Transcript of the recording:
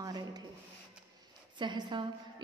रहे थे। सहसा।